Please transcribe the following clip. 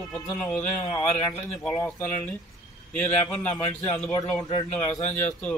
పొద్దున్న ఉదయం 6 గంటలకు నేను పొలం వస్తానండి. నేను లేకపోతే నా మనిషి అందుబాటులో ఉంటాడు. వ్యవసాయం చేస్తూ.